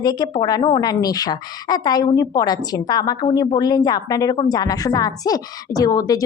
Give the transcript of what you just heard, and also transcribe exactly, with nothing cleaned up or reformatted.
পড়ানো ওনার নেশা, হ্যাঁ, তাই উনি পড়াচ্ছেন। তা আমাকে উনি বললেন যে আপনার এরকম জানাশোনা আছে যে ওদের।